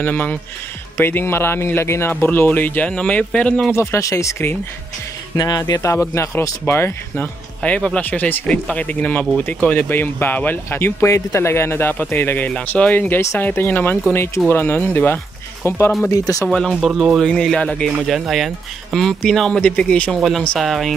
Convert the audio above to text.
Namang pwedeng maraming lagay na burloloy dyan. Na may meron lang pa-flash sa screen na tinatawag na crossbar, no? Ay, pa-flash ko sa screen, pakitignan mabuti kung ano ba yung bawal at yung pwede talaga na dapat ilagay lang. So ayun guys, nakita nyo naman kung ano yung itsura nun, di ba? Kumpara mo dito sa walang burloloy na ilalagay mo dyan, ayan. Ang pinaka-modification ko lang sa aking